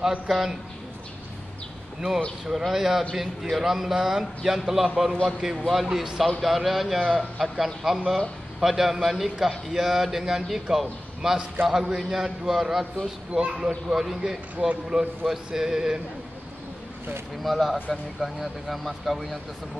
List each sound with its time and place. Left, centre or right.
0.3 s a man's voice: centre
2.0 s speech: centre
2.4 s a man's voice: centre
17.4 s speech: centre